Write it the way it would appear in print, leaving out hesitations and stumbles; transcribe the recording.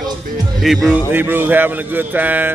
Hebrew's having a good time.